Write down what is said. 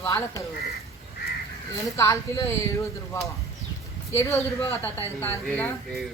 வாழைக்கருவாடு இது வந்து 1/4 கிலோ 70 ரூபாவாம். 70 ரூபாவா தாத்தா இது 1/4 கிலோ?